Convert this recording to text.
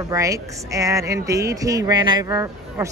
Brakes, and indeed he ran over or